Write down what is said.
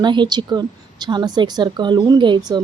हे चिकन छान असं एकसारखं हलवून घ्यायचं.